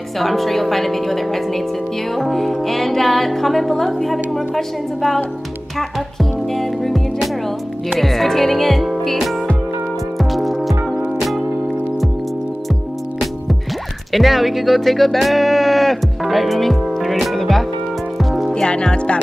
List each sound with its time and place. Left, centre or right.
0.2 s music: centre
6.5 s music: centre
14.1 s music: centre
18.1 s music: centre
18.5 s speech: centre